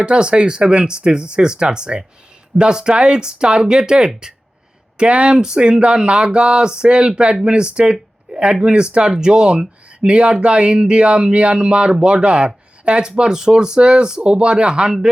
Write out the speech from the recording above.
সেই seven সিস্টার্সে। The strikes targeted camps in the Naga self administered zone near the India Myanmar border. As per sources, over 100